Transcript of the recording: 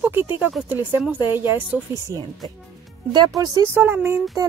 Poquitico que utilicemos de ella es suficiente. De por sí solamente